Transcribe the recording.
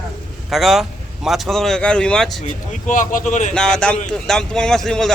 কাকা মাছ কত করে কাকা? রুই মাছ? তুই কত করে? না, দাম তোমার মাছ তুমি বলতে।